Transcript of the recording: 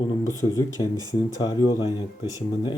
Onun bu sözü kendisinin tarihe olan yaklaşımını.